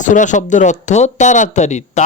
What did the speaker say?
সুরা শব্দের অর্থ তাড়াতাড়ি।